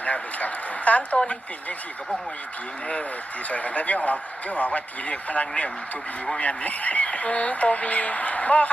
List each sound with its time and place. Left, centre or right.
0.0 s a sound: left
1.1 s speech: left
3.5 s speech: left